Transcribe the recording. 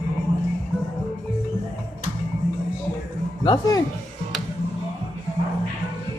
Nothing.